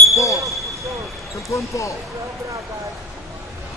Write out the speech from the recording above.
Fall. Confirm fall.